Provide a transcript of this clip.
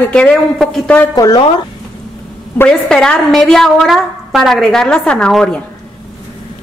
Que quede un poquito de color. Voy a esperar media hora para agregar la zanahoria.